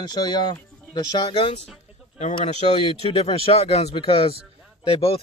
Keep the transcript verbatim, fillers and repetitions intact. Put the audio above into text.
Show y'all the shotguns, and we're gonna show you two different shotguns because they both